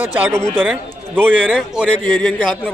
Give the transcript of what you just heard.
चार कबूतर हैं, दो ये रहे और एक ये इनके हाथ में।